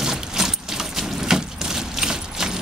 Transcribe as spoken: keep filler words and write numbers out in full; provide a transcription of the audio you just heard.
(no speech)